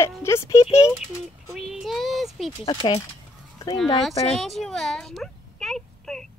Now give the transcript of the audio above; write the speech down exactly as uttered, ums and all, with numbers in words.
Just pee-pee? Just pee-pee. Okay. Clean diaper. I'll change you up. Diaper.